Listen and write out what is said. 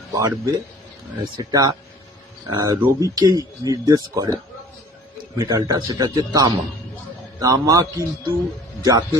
বাড়বে। সেটা রবিকেই নির্দেশ করে মেটালটা, সেটা হচ্ছে তামা। তামা কিন্তু যাকে